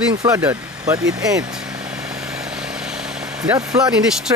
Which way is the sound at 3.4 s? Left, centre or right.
Centre.